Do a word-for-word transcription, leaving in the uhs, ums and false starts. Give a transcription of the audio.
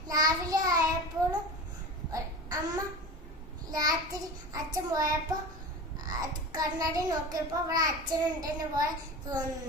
രാവിലെ ആയപ്പോഴും അമ്മ രാത്രി അച്ഛൻ പോയപ്പോ അത് കണ്ണാടി നോക്കിയപ്പോ അവിടെ അച്ഛനുണ്ടെന്ന് പോലെ തോന്നുന്നു.